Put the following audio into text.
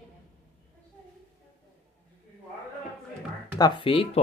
Tá feito,